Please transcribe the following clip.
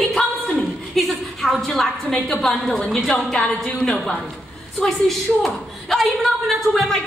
He comes to me. He says, how'd you like to make a bundle and you don't gotta do nobody? So I say, sure. I even offer not to wear my